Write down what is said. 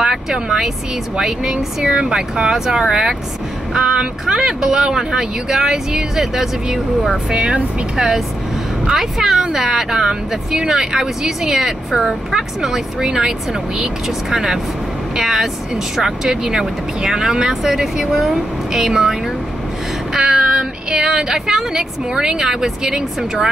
Galactomyces Whitening Serum by COSRX. Comment below on how you guys use it, those of you who are fans, because I found that the few nights I was using it for approximately 3 nights in a week, just kind of as instructed, you know, with the piano method, if you will, A minor. And I found the next morning I was getting some dry